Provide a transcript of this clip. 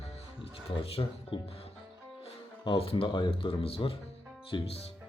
İki parça kulp. Altında ayaklarımız var. Ceviz.